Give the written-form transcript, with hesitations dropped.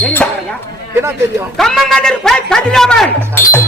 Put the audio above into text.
என்ன தெரியும்? கம்மங்கதிர் கதிரவன்.